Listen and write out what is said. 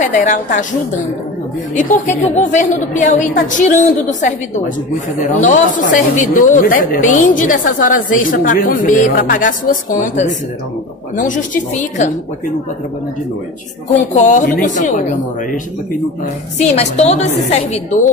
Federal está ajudando. E por que que o governo do Piauí está tirando do servidor? Mas o governo federal Nosso servidor depende dessas horas extras para comer, para pagar suas contas. Não justifica. Para quem não está trabalhando de noite. Concordo com o senhor. Está pagando hora extra para quem não está. Sim, mas todo esse servidor.